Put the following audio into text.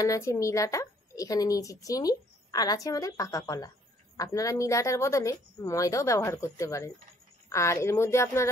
এখানে আছে মিলাটা, এখানে নিয়েছি চিনি, আর আছে আমাদের পাকা কলা। আপনারা মিলাটার বদলে ময়দাও ব্যবহার করতে পারেন। আর এর মধ্যে আপনারা